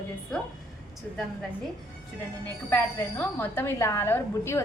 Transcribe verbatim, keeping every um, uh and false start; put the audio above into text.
చూద్దాం రండి. చూడండి, నెక్ ప్యాటర్న్ మొత్తం ఇలా ఆల్ ఓవర్ బుట్టి.